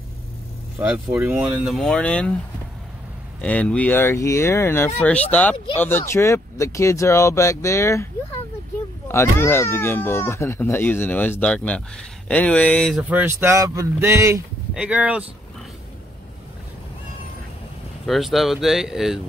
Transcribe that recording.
5:41 in the morning, and we are here in our first stop of the trip. The kids are all back there. You have a gimbal. I do have the gimbal, but I'm not using it. It's dark now. Anyways, the first stop of the day. Hey, girls. First stop of the day is